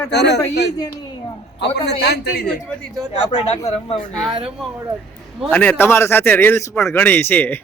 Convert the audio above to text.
અમે તો ઈ જ એની આપણને તાન ચડી જાય. બધી જોતા. આપણે ડાકલા રમવા માંડીએ. હા, રમવા મળો. અને તમારા સાથે રીલ્સ પણ ઘણી છે.